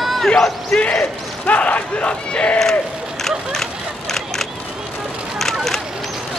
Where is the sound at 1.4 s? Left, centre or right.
Left.